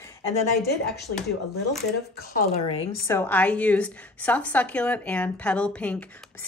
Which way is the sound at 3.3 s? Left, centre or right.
Centre.